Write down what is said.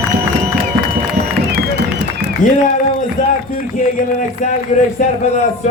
Yine aramızda Türkiye Geleneksel Güreşler Federasyonu.